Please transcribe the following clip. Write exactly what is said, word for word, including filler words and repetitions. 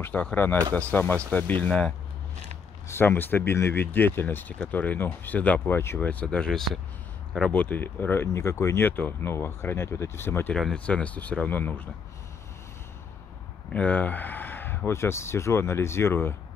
Что охрана — это самая стабильная, самый стабильный вид деятельности, который, ну, всегда оплачивается, даже если работы никакой нету, но охранять вот эти все материальные ценности все равно нужно. Э, вот сейчас сижу, анализирую.